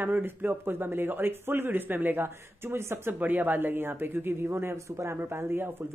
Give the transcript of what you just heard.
AMOLED display आपको इस बार मिलेगा और एक full view display मिलेगा, जो मुझे सबसे बढ़िया बात लगी यहाँ पे, क्योंकि वीवो ने super AMOLED panel दिया और फुल।